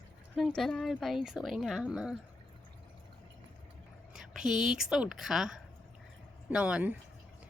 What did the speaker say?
เพิ่งจะได้ใบสวยงามมา พีคสุดค่ะ นอน